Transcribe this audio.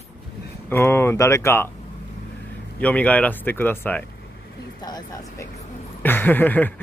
うん、誰か蘇らせてください。 Please tell us how to fix this.